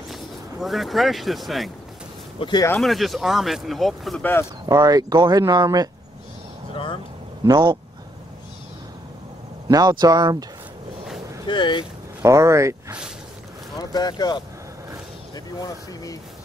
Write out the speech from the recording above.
We're going to crash this thing. Okay, I'm going to just arm it and hope for the best. All right, go ahead and arm it. Is it armed? No. Now it's armed. Okay. All right. I want to back up. Maybe you want to see me.